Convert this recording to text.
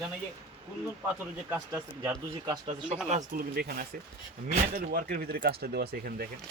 এখানে যে কুন্দন পাথরের যে কাজটা আছে, জারদোজি কাজটা আছে, সব কাজগুলো কিন্তু এখানে আছে। মিনাকারি ওয়ার্কের ভিতরে কাজটা দেওয়া আছে এখানে দেখেন।